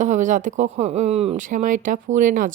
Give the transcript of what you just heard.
হবে যাতে কখন সেমাইটা পুড়ে না।